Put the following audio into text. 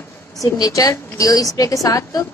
Signature deo spray के साथ।